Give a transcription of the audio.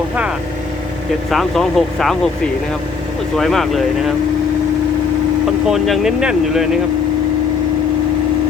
57326364นะครับโอ้สวยมากเลยนะครับ control ยังแน่นๆอยู่เลยนะครับ